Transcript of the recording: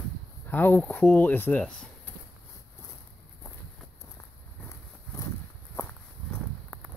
How cool is this?